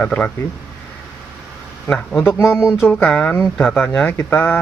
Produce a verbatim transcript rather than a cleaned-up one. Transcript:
Enter lagi. Nah, untuk memunculkan datanya kita